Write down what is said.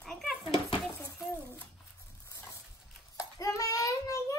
I got some sticker too. Grandma.